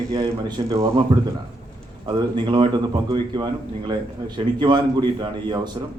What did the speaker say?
മനുഷ്യന്റെ ഓർമ്മപ്പെടുത്തലാണ്. അത് നിങ്ങളുമായിട്ടൊന്ന് പങ്കുവയ്ക്കുവാനും നിങ്ങളെ ക്ഷണിക്കുവാനും കൂടിയിട്ടാണ് ഈ അവസരം.